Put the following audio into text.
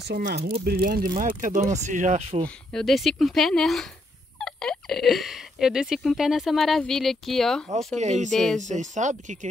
Na rua brilhando demais, o que a dona Ci já achou. Eu desci com o pé nela. Eu desci com o pé nessa maravilha aqui, ó. Essa Olha o que é isso aí? Vocês sabem o que que é?